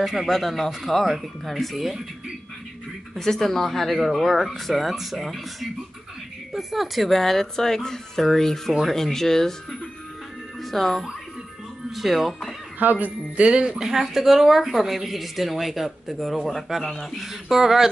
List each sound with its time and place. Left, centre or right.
0.0 s a woman's voice: centre
3.2 s a woman's voice: centre
10.6 s speech: centre
12.7 s speech: right
13.4 s speech: right
13.7 s a woman's voice: centre
17.2 s a woman's voice: centre